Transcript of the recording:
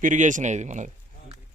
Irrigation ఇది మనది.